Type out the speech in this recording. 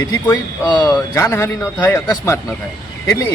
જેથી કોઈ જાનહાનિ ન થાય, અકસ્માત ન થાય. એટલે.